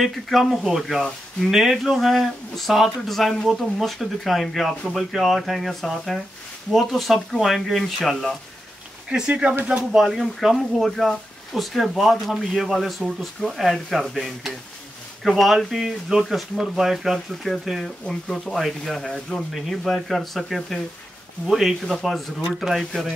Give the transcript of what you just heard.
एक कम होगा। नए जो हैं 7 डिज़ाइन वो तो मस्ट दिखाएंगे आपको, बल्कि 8 हैं या 7 हैं, वो तो सबको आएंगे इंशाल्लाह। किसी का भी जब वॉल्यूम कम होगा उसके बाद हम ये वाले सूट उसको ऐड कर देंगे। क्वालिटी जो कस्टमर बाय कर चुके थे उनको तो आइडिया है, जो नहीं बाय कर सके थे वो एक दफ़ा ज़रूर ट्राई करें।